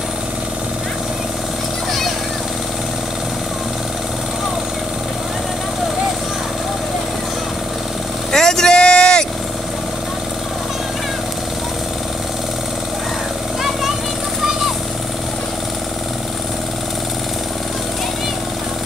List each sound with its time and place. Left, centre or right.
8.3 s vehicle: centre